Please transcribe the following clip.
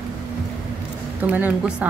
तो मैंने उनको।